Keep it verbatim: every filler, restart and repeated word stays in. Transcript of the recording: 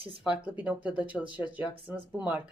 Siz farklı bir noktada çalışacaksınız. Bu marka.